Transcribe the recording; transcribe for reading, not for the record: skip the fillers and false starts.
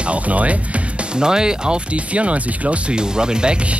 Auch neu. Neu auf die 94, Close to You, Robin Beck.